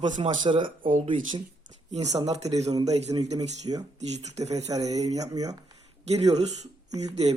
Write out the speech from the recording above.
Kupası maçları olduğu için insanlar televizyonunda Exxen'e yüklemek istiyor. Digiturk'te FSR yayın yapmıyor. Geliyoruz. Yükleye.